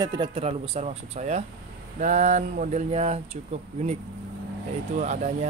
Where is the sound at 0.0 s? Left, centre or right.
Centre.